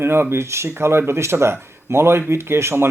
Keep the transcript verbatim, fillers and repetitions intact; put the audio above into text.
শিক্ষালয় প্রতিষ্ঠাতা মলয় পিটকে সম্মানিত।